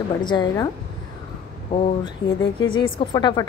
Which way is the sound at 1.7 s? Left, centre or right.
Centre.